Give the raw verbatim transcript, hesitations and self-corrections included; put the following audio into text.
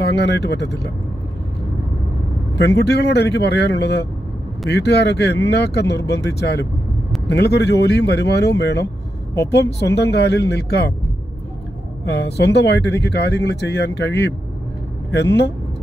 താങ്ങാനായിട്ട് പറ്റത്തില്ല. പെൺകുട്ടികളോട് എനിക്ക് പറയാനുള്ളത്, വീട്ടുകാരൊക്കെ എന്നാക്കെ നിർബന്ധിച്ചാലും നിങ്ങൾക്കൊരു ജോലിയും വരുമാനവും വേണം, ഒപ്പം സ്വന്തം കാലിൽ നിൽക്കാം, സ്വന്തമായിട്ട് എനിക്ക് കാര്യങ്ങൾ ചെയ്യാൻ കഴിയും എന്ന്.